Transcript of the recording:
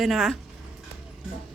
นะคะ